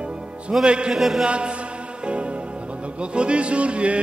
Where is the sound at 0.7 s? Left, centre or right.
Right.